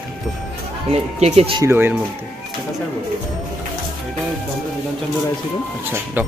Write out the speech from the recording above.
তো মানে কে কে ছিল এর মধ্যে? সেটা স্যার বলতে পারবো না। এটা ডক্টর বিধানচন্দ্র রায় ছিল। আচ্ছা।